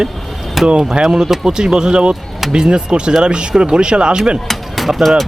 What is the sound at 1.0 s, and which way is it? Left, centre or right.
Speech, right.